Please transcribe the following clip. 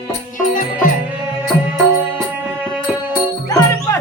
யாருப்பா?